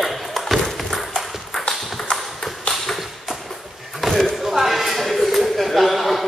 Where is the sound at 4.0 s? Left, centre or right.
Centre.